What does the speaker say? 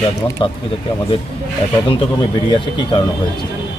বিরাজমান, তার থেকে যাতে আমাদের তদন্তক্রমে বেরিয়ে আসে কী কারণে হয়েছে।